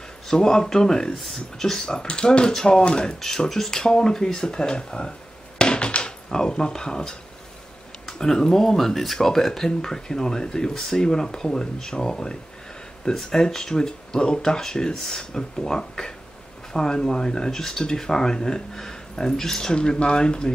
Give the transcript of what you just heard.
So what I've done is, I prefer a torn edge, so I've just torn a piece of paper out of my pad, and at the moment it's got a bit of pinpricking on it that you'll see when I pull in shortly, that's edged with little dashes of black fine liner just to define it and just to remind me.